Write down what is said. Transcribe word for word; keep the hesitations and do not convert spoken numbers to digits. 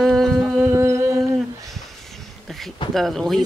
Da.